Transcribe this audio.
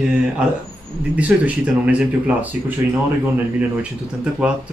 Di solito citano un esempio classico, cioè in Oregon nel 1984.